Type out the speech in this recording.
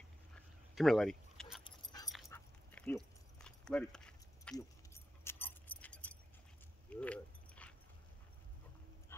Come here, Letty. Heel. Letty. Heel. Good.